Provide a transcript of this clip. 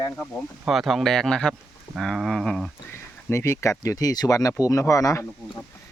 งครับผม พ่อทองแดงนะครับอ๋อ นี่พิกัดอยู่ที่สุวรรณภูมินะพ่อเนาะ สุวรรณภูมิครับ